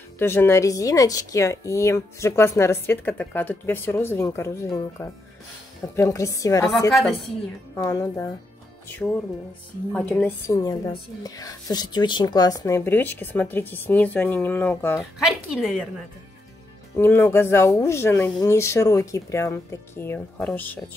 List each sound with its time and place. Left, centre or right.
0.2 s a woman's voice: centre
7.7 s a woman's voice: centre
9.9 s a woman's voice: centre
15.0 s a woman's voice: centre
16.9 s a woman's voice: centre